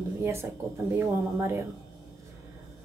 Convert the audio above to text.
E essa cor também eu amo, amarelo.